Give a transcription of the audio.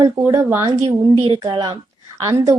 கூட வாங்கி உண்டிருக்கலாம். அந்த.